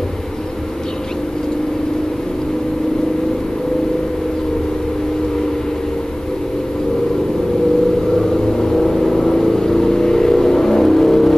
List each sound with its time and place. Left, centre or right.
8.2 s vehicle: centre